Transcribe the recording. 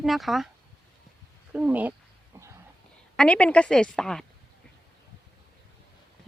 นะคะ ครึ่งเมตร อันนี้เป็นเกษตรศาสตร์